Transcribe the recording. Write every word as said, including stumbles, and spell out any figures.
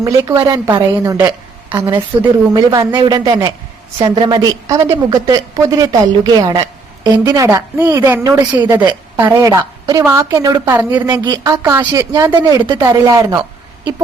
റൂമിലേക്ക് വരാൻ പറയുന്നുണ്ട്. അങ്ങനെ ശ്രുതി റൂമിൽ വന്നയുടൻ തന്നെ ചന്ദ്രമതി അവന്റെ മുഖത്ത് പൊതിരെ തല്ലുകയാണ്. എന്തിനാടാ നീ ഇത് എന്നോട് ചെയ്തത്? പറയടാ, ഒരു വാക്ക് എന്നോട് പറഞ്ഞിരുന്നെങ്കിൽ ആ കാശ് ഞാൻ തന്നെ എടുത്തു തരില്ലായിരുന്നോ?